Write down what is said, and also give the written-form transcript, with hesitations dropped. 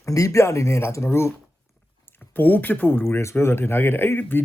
နည်းပြအနေနဲ့ဒါကျွန်တော်တို့ဘိုးဖြစ်ဖို့လိုတယ်ဆိုတော့တင်ထားခဲ့တယ်အဲ့ဒီ။